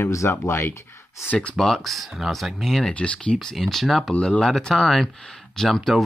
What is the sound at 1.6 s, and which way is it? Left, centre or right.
Speech, centre.